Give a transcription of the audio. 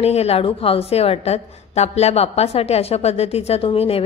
आणि हे लाडू खावसे वाटतात. तर आपल्या बाप्पासाठी अशा पद्धतीचा तुम्ही नैवेद्य.